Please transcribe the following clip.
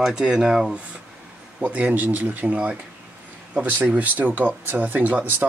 Idea now of what the engine's looking like. Obviously we've still got things like the